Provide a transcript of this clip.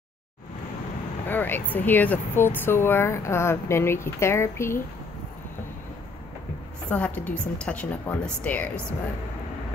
All right, so here's a full tour of Nenriki Therapy. Still have to do some touching up on the stairs, but.